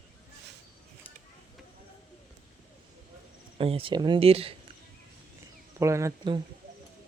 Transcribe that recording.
અહીંયા છે મંદિર ભોળાનાથનું.